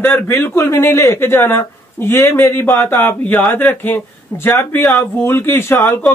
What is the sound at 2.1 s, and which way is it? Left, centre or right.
Speech, left.